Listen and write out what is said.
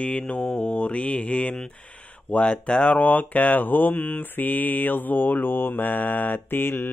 بنورهم وتركهم في ظلمات.